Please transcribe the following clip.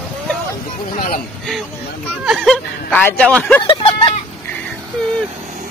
70 malam. Kacau.